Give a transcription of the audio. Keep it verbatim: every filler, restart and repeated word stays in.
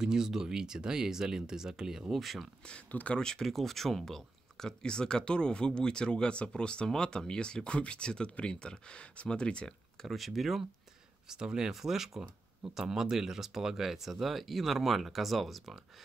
Гнездо, видите, да, я изолентой заклеил. В общем, тут, короче, прикол в чем был, из-за которого вы будете ругаться просто матом, если купите этот принтер. Смотрите, короче, берем, вставляем флешку, ну, там модель располагается, да, и нормально, казалось бы.